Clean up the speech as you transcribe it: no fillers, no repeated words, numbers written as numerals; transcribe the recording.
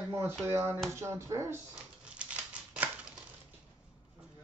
Moments for the Islanders, John Tavares.